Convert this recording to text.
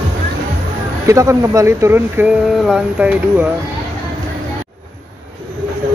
Kita akan kembali turun ke lantai 2.